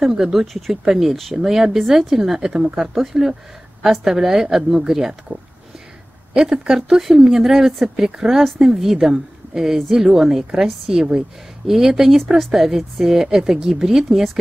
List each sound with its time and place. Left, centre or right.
0.0 s speech: centre
6.3 s speech: centre